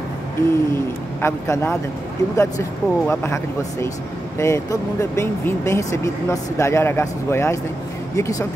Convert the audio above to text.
E água encanada e o lugar de vocês pôr a barraca de vocês. Todo mundo é bem-vindo, bem recebido na nossa cidade, Aragarças, Goiás, né? E aqui só